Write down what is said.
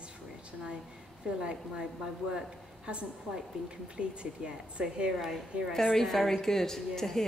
For it, and I feel like my work hasn't quite been completed yet. So here I stand. Very, very good to hear.